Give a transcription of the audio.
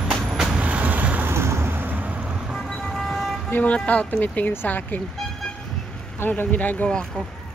Yung mga tao tumitingin sa akin. Ano daw ginagawa ko?